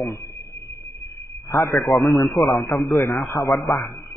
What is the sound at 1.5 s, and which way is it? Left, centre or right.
Speech, left.